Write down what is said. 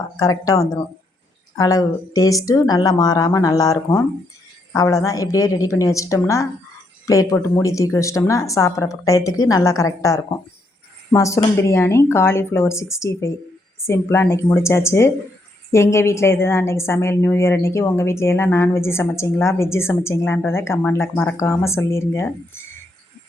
கரெக்டாக வந்துடும். அளவு டேஸ்ட்டு நல்லா மாறாமல் நல்லாயிருக்கும். அவ்வளோதான். இப்படியே ரெடி பண்ணி வச்சிட்டோம்னா, பிளேட் போட்டு மூடி தூக்கி வச்சிட்டோம்னா சாப்பிட்ற டயத்துக்கு நல்லா கரெக்டாக இருக்கும். மஷ்ரூம் பிரியாணி, காலிஃப்ளவர் 65 சிம்பிளாக இன்றைக்கி முடித்தாச்சு. எங்கள் வீட்டில் இதுதான் இன்றைக்கி சமையல் நியூ இயர் அன்றைக்கி. உங்கள் வீட்டில் எல்லாம் நான்வெஜ்ஜு சமைச்சிங்களா, வெஜ்ஜு சமைச்சிங்களான்றதை கமெண்டில் மறக்காமல் சொல்லிடுங்க.